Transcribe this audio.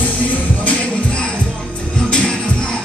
Or they were not. I'm kinda hot.